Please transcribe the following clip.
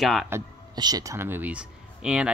Got a shit ton of movies. And I